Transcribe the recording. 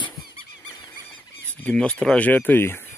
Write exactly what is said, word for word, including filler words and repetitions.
Seguindo nosso trajeto aí.